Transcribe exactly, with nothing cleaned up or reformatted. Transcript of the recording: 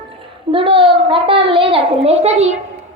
দুটো একটা লেজ আছে, লেজটা ঠিক।